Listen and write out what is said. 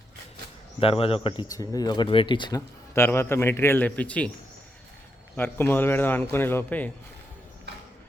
దర్వాజా ఒకటి ఇచ్చిండు, ఇది ఒకటి పెట్టించిన. తర్వాత మెటీరియల్ తెప్పించి వర్క్ మొదలు పెడదాం అనుకునే లోపే.